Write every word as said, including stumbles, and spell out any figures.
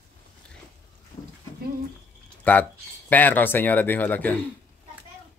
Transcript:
Está perro, señores, dijo la que.